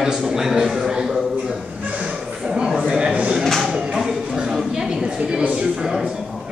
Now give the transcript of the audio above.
Just completely. Yeah, because we did it.